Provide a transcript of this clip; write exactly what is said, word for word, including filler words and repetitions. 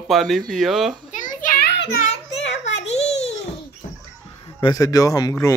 पानी पियो। चलो यार, आते हैं पानी। वैसे जो हम घरों।